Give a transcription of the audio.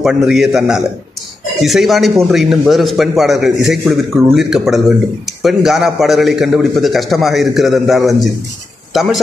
பண்ணுறியே தன்னால. இசைவாணி போன்ற இன்னும் வேறு பெண் பாடகர்கள் இசைக்குழுவிற்குள் உள்ளிருக்கப்படல் வேண்டும். பெண் கானா பாடகர்களை கண்டுபிடிப்பது கஷ்டமாக இருக்கிறது என்றார் ரஞ்சித். தமிழ்.